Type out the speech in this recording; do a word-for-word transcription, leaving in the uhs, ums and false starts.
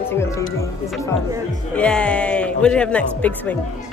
With Phoebe. Is it fun? Yay! What do you have next? Big swing.